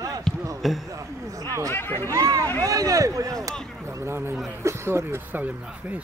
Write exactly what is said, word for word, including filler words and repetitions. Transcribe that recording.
Gavrana ima istoriju, stavljam na Face.